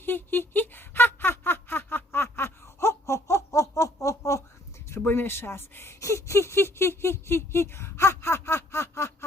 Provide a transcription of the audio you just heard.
Hi, hi, hi, ha, ha, ha, ha, ha, ha, ha. Ho, ho, ho, ho, ho, ho, ho. Spróbujmy jeszcze raz. Hi, hi, hi, hi, hi, hi, hi. Ha, ha, ha, ha, ha, ha.